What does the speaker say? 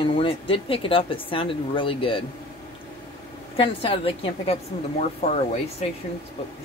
And when it did pick it up, it sounded really good. Kind of sad that I can't pick up some of the more far away stations, but